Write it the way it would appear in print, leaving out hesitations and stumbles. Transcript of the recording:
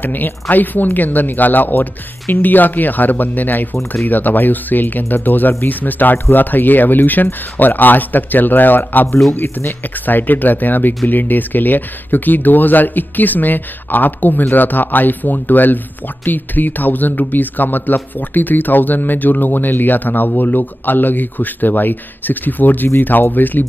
ने आईफोन के अंदर निकाला और इंडिया के हर बंदे ने आईफोन खरीदा था भाई उस सेल के अंदर। 2020 में स्टार्ट हुआ था ये एवोल्यूशन और आज तक चल रहा है। और अब लोग इतने एक्साइटेड रहते हैं ना big billion days के लिए, क्योंकि 2021 में आपको मिल रहा था आईफोन 12 43,000 रुपीज़ का। मतलब 43,000 में जो लोगों ने लिया था ना वो लोग अलग ही खुश थे भाई। 64 GB था, ऑब्वियसली।